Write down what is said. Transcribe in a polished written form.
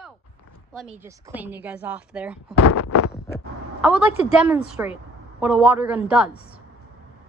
Let me just clean you guys off there. I would like to demonstrate what a water gun does.